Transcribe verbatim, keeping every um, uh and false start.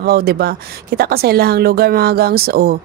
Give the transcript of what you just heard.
Di ba? Kita ka sa ilahang lugar, mga gangs, oh.